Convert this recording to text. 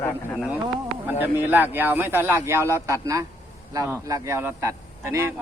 มันจะมีรากยาวไหมถ้ารากยาวเราตัดนะ รากยาวเราตัดทีนี้